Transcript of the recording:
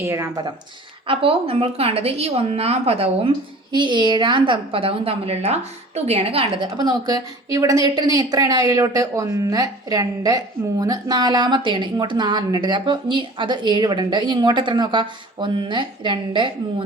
ഏഴാം പദം. അപ്പോൾ നമ്മൾ കാണേണ്ടത് ഈ ഒന്നാം പദവും ഈ ഏഴാം പദവും തമ്മിലുള്ള തുകയാണ് കാണേണ്ടത്. അപ്പോൾ നോക്ക്, ഇവിടെ നിന്ന് 8-ൽ നിന്ന് എത്രയാണ് ഏഴിലോട്ട്? 1, 2, 3, നാലാമത്തെയാണ്. ഇങ്ങോട്ട് നാലെണ്ണം ഉണ്ട്. അപ്പോൾ ഇനി അത് 7 ഇവിടെ ഉണ്ട്. ഇനി ഇങ്ങോട്ട് എത്ര നോക്കാം? 1, 2, 3.